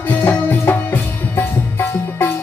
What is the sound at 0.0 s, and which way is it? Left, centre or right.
Music, left.